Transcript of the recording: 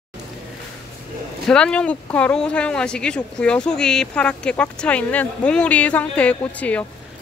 재단용 국화로 사용하시기 좋고요. 속이 파랗게 꽉 차있는 몽우리 상태의 꽃이에요.